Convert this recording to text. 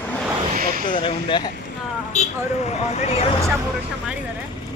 ಹೋಗ್ತಿದ್ದಾರೆ ಮುಂದೆ. ಅವರು ಆಲ್ರೆಡಿ 2 ವರ್ಷ 3 ವರ್ಷ ಮಾಡಿದ್ದಾರೆ.